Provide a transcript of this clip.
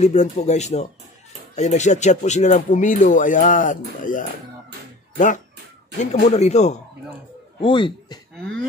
Celebrant po guys, no. Ayan, nagchat-chat po sila ng pumilo. Ayan, ayan. Nak, tingin ka muna rito. Uy.